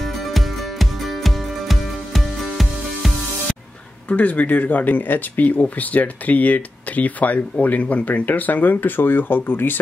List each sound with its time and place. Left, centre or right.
0.0 s music: centre
4.1 s speech: left